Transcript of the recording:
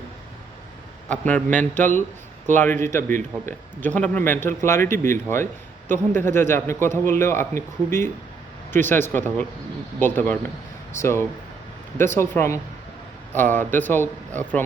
আপনার mental ক্লারিটিটা build হবে। যখন আপনার mental clarity build হয়, তখন দেখা যায় যে আপনি কথা বললেও আপনি খুবই প্রিসাইজ কথা বলতে পারবেন। So that's all from.